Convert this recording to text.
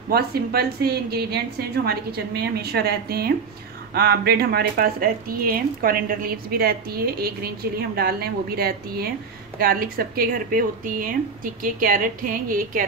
बहुत सिंपल से इंग्रेडिएंट्स हैं जो हमारे किचन में हमेशा रहते हैं। ब्रेड हमारे पास रहती है, कोरिएंडर लीव्स भी रहती है, एक ग्रीन चिली हम डाल रहे हैं वो भी रहती है, गार्लिक सबके घर पे होती है, ठीक है। कैरेट है, ये एक।